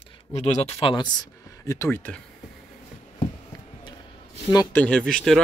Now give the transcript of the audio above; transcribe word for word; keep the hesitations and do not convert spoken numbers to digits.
Os dois alto-falantes e tweeter. Não tem revisteiro.